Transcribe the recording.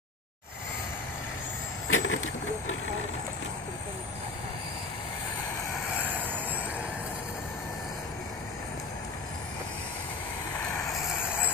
(no speech)